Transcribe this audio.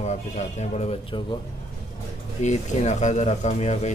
वापस आते हैं बड़े बच्चों को। ईद की नकद रकम या कोई।